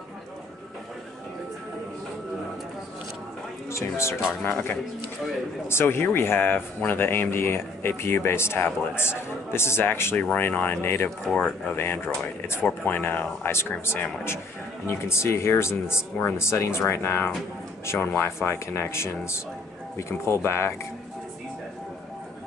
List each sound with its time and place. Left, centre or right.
3.7 s speech: left
4.5 s speech: left
11.2 s speech: centre
11.7 s speech: left